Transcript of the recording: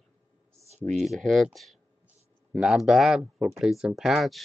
3 to hit. Not bad for place and patch.